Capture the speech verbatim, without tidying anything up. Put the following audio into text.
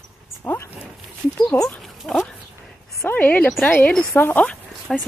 Ó, empurrou, ó. Só ele, é pra ele só, ó. Olha.